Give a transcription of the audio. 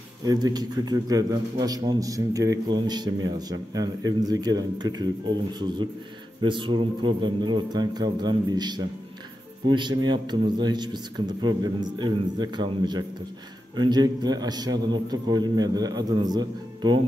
Evdeki kötülüklerden ulaşmanız için gerekli olan işlemi yazacağım. Yani evinize gelen kötülük, olumsuzluk ve sorun problemleri ortadan kaldıran bir işlem. Bu işlemi yaptığımızda hiçbir sıkıntı, probleminiz evinizde kalmayacaktır. Öncelikle aşağıda nokta koyduğum yerlere adınızı, doğum